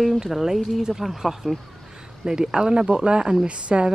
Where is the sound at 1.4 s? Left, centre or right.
Left.